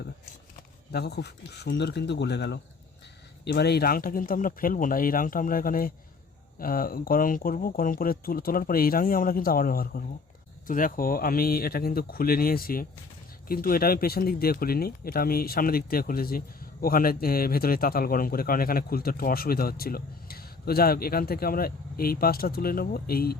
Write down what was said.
দেখো খুব সুন্দর কিন্তু গলে গেল। এবারে এই রাংটা কিন্তু আমরা ফেলবো না, এই রাংটা আমরা এখানে গরম করব। গরম করে তোলার পরে এই রাঙই আমরা কিন্তু আবার ব্যবহার করব। তো দেখো আমি এটা কিন্তু খুলে নিয়েছি, কিন্তু এটা আমি পেছন দিক দিয়ে খুলিনি, এটা আমি সামনের দিক দিয়ে খুলেছি, ওখানে ভেতরে তাতাল গরম করে, কারণ এখানে খুলতে একটু অসুবিধা হচ্ছিলো। তো যাই হোক, এখান থেকে আমরা এই পাশটা তুলে নেবো, এই।